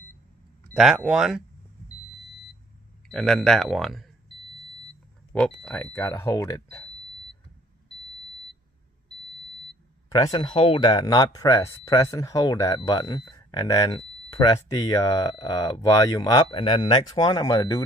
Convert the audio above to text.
That one, and then that one. Whoop, I gotta hold it. Press and hold that, not press. Press and hold that button, and then press the volume up. And then next one, I'm gonna do